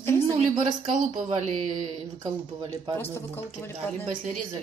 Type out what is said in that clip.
Ну, либо расколупывали, выколупывали по Просто одной бубке, да, выколупывали по одной. Либо если резали.